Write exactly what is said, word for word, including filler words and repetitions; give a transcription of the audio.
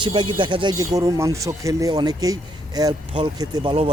বেশিরভাগই দেখা যায় যে গরুর মাংস খেলে অনেকেই ফল খেতে ভালোবাসে।